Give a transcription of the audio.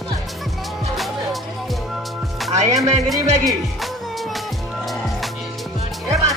I am angry Maggie.